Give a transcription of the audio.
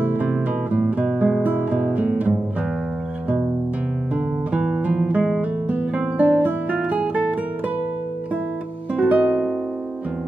(no speech)